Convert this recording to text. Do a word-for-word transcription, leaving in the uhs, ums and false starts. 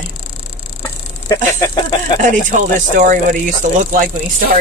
And he told his story, what he used to look like when he started.